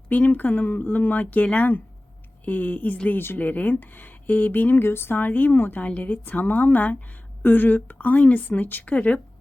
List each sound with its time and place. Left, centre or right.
0.1 s speech: left